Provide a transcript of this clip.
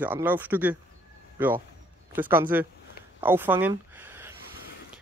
Anlaufstücke, ja, das Ganze auffangen.